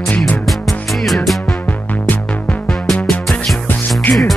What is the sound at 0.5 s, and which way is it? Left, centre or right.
Music, centre.